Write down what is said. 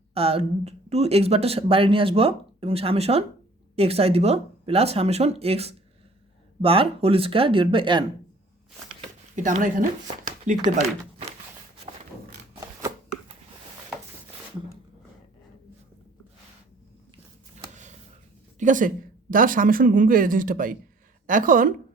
Two x বারটা বাইরে নিয়ে আসবো এবং summation x I দিব plus summation x bar whole square divide by n। এটা আমরা এখানে লিখতে পারি। ঠিক আছে, যার সামেশন গুণ করে এই জিনিসটা পাই। এখন।